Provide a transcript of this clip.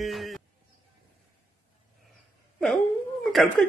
Não, não quero ficar.